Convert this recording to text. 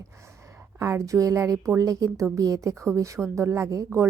আর jewellery পরলে কিন্তু বিয়েতে খুবই সুন্দর লাগে।